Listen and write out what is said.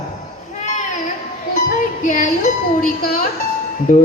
হ্যাঁ, কোথায় গেল পরিকার?